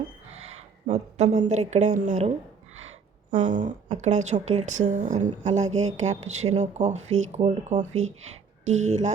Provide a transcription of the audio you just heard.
మొత్తం అందరు ఇక్కడే ఉన్నారు. అక్కడ చాక్లెట్స్ అలాగే cappuccino coffee, cold coffee, tea ఇలా.